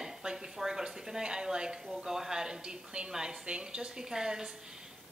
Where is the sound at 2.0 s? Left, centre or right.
Centre.